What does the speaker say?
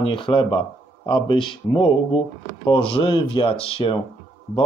chleba, abyś mógł pożywiać się.